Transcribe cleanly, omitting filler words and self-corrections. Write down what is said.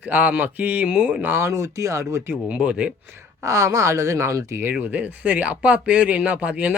ஆமாம், கிமு 469, ஆமாம், அல்லது 470. சரி, அப்பா பேர் என்ன பார்த்தீங்கன்னா?